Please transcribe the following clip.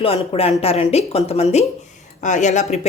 అని కూడా అంటారండి కొంతమంది. ఎలా ప్రిపేర్